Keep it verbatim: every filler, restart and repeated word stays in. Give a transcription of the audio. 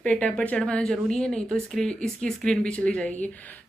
पे टेम्पर चढ़वाना ज़रूरी है, नहीं तो स्क्रीन इसकी स्क्रीन भी चली जाएगी।